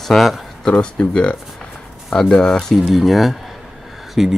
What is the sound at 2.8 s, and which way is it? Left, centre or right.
Speech, centre.